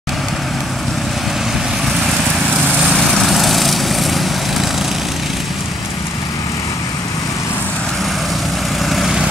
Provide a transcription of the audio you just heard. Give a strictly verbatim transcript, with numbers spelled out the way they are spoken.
(no speech)